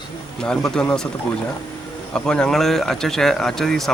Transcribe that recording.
41 ദിവസത്തെ പൂജ. അപ്പോൾ ഞങ്ങൾ അച്ഛൻ ഈ.